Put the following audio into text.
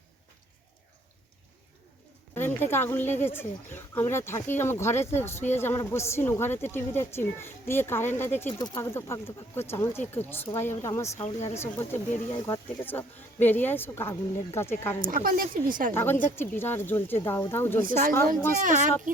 Current থেকে আগুন লেগেছে। আমরা থাকি, আমার ঘরেতে শুয়ে যে আমরা বসছি না, ঘরেতে টিভি দেখছি না, দিয়ে কারেন্টটা দেখছি দোপাক দোপাক দোপাক করছে। আমি বলছি সবাই এবারে আমার শাশুড়ি আর সব বলছে বেরিয়ে আয় ঘর থেকে, সব বেরিয়ে আয়, সব আগুন লেগে গেছে কারেন্ট। তখন দেখছি বিশাল, তখন দেখছি বিরাট জ্বলছে, দাও দাও জ্বলছে, বিশাল জ্বলছে, সব সমস্ত সব। আর কি।